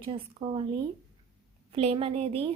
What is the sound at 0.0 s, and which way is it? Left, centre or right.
Speech, right.